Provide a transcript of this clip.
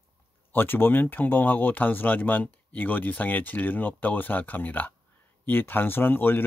어찌 보면 평범하고 단순하지만 이것 이상의 진리는 없다고 생각합니다. 이 단순한 원리를